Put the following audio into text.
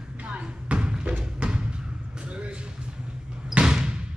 9. Service.